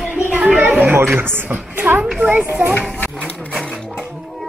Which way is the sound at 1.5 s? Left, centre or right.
Right.